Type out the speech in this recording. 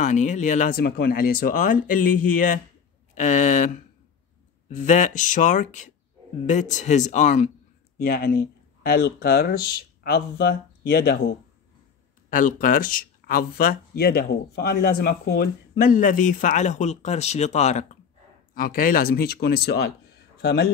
اللي لازم أكون عليه سؤال، اللي هي the shark bit his arm، يعني القرش عض يده. القرش عض يده. فأنا لازم أقول ما الذي فعله القرش لطارق؟ okay، لازم هيك يكون السؤال. فما.